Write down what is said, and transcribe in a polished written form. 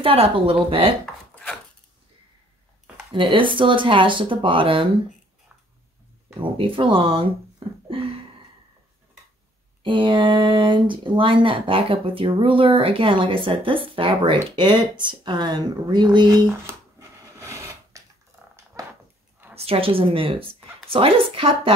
That up a little bit. And it is still attached at the bottom. It won't be for long. And line that back up with your ruler. Again, like I said, this fabric, it really stretches and moves. So I just cut that.